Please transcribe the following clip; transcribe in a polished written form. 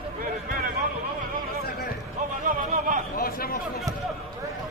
Dobar, dobar, dobar!